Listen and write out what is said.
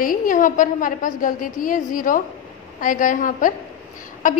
यहाँ पर हमारे पास गलती थी, ये 0 आएगा यहाँ पर। अब।